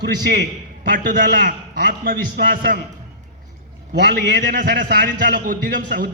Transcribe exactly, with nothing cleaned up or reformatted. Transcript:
కృషి, పట్టుదల, ఆత్మవిశ్వాసం, వాళ్ళు ఏదైనా సరే సాధించాలి. ఒక ఉద్యోగం.